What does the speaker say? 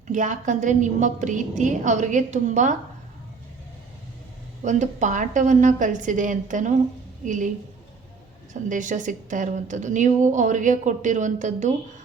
ಯಾಕಂದರೆ ನಿಮ್ಮ ಪ್ರೀತಿ ಅವ್ರಿಗೆ ತುಂಬ ಒಂದು ಪಾಠವನ್ನು ಕಲಿಸಿದೆ ಅಂತಲೂ ಇಲ್ಲಿ ಸಂದೇಶ ಸಿಗ್ತಾ ಇರುವಂಥದ್ದು. ನೀವು ಅವ್ರಿಗೆ ಕೊಟ್ಟಿರುವಂಥದ್ದು.